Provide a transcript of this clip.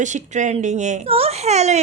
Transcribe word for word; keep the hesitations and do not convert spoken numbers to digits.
বেশি ট্রেন্ডিং এ। তো হ্যালো।